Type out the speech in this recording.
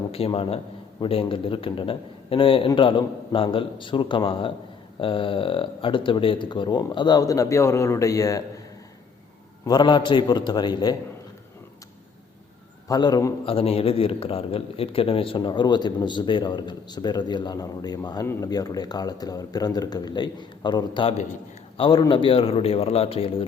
முக்கியமான விடயங்கள் இருக்கின்றன. எனவே என்றாலும் நாங்கள் சுருக்கமாக அடுத்த விடயத்துக்கு வருவோம். அதாவது நபி அவர்களுடைய வரலாற்றை பொறுத்தவரையிலே பலரும் அதனை எழுதியிருக்கிறார்கள். ஏற்கனவே சொன்ன உர்வத் இப்னு ஜுபைர் அவர்கள், சுபைர் ரலியல்லாஹு அவருடைய மகன், நபி அவருடைய காலத்தில் அவர் பிறந்திருக்கவில்லை, அவர் ஒரு தாபிஈ. அவரும் நபி அவர்களுடைய வரலாற்றை.